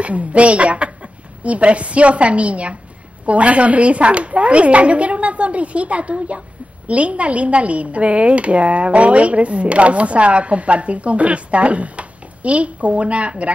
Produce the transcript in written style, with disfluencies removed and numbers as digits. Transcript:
Bella y preciosa niña, con una sonrisa. Cristal, yo quiero una sonrisita tuya. Linda, linda, linda. Bella, bella, Hoy preciosa. Vamos a compartir con Cristal y con una gran